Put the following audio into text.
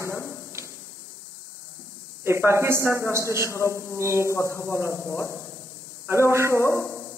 এই পাকিস্তান রাষ্ট্রের সড়ক নিয়ে কথা বলার পর আমি অবশ্য